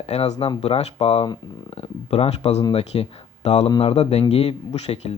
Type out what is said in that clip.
En azından branş bazındaki dağılımlarda dengeyi bu şekilde.